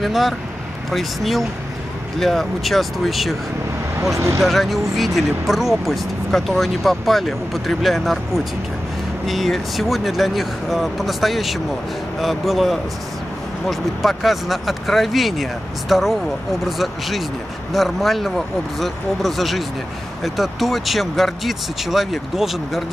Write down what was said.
Семинар прояснил для участвующих, может быть, даже они увидели пропасть, в которую они попали, употребляя наркотики. И сегодня для них по-настоящему было, может быть, показано откровение здорового образа жизни, нормального образа жизни. Это то, чем гордится человек, должен гордиться.